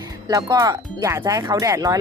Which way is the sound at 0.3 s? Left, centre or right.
Centre.